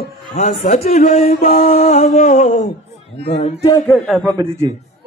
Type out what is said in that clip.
Ansati loyi bavo u nga ntekeli. A hi fambi DJ.